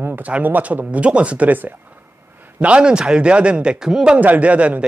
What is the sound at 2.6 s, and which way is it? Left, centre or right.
A man's voice, centre.